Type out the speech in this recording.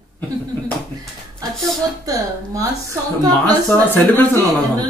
अच्छा, बहुत मास सॉन्ग था, मास था, सेलिब्रेशन वाला सॉन्ग।